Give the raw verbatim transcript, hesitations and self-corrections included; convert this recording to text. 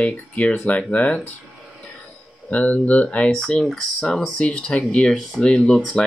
Gears like that. And uh, I think some Siegetek gears, they looks like.